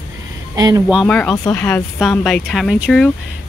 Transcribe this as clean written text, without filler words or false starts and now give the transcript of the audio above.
And Walmart also has some by Time and True.